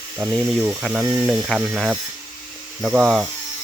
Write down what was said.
ตอนนี้มีอยู่คันนั้นหนึ่งคันนะครับ แล้วก็